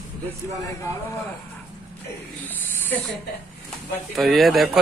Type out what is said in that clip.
तो ये देखो।